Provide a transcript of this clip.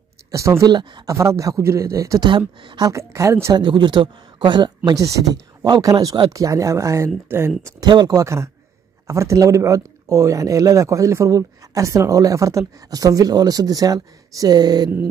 Aston Villa, afraad waxaa ku jira Tottenham, halka kaalinta shanaad ay ku jirto kooxda Manchester City. Waa kana isku aadka, yani tableka waa kana: 42 dhibcood oo yani ay leedahay kooxda Liverpool, Arsenal oo leh 40, Aston Villa oo leh 39.